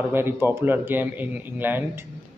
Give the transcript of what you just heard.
Very popular game in England.